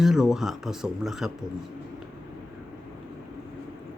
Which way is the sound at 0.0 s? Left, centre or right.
Centre.